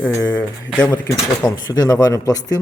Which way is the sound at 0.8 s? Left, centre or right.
Left.